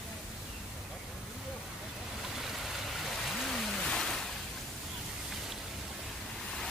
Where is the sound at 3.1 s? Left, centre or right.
Centre.